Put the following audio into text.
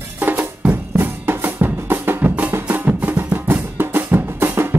(no speech)